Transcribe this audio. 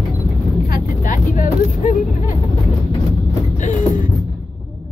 Ich hätte den Daddy filmen.